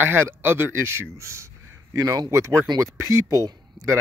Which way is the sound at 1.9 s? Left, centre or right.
Right.